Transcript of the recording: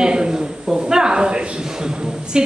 Bravo. Siete